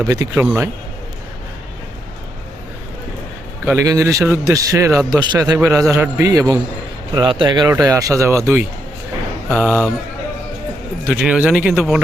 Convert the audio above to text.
ব্যতিক্রম নয়। কালীগঞ্জ ইলিশার উদ্দেশ্যে রাত 10টায় থাকবে রাজারহাট বি এবং রাত 11টায় আসা যাওয়া 2। দুটি নৌযানই কিন্তু